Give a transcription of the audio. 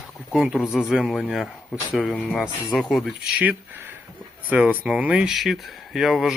Контур заземлення, ось він у нас заходить в щит. Це основний щит, я вважаю.